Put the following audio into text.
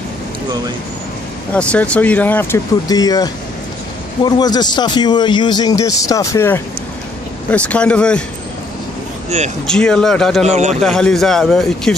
That's it, so you don't have to put the what was the stuff you were using, this stuff here? It's kind of a G alert, I don't know what the hell is that, but it keeps